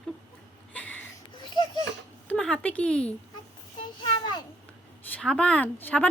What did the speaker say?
তোমার হাতে কি? সাবান। সাবান। সাবান।